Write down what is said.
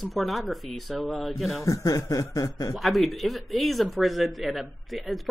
Some pornography, so, you know. I mean, if he's in prison, and it's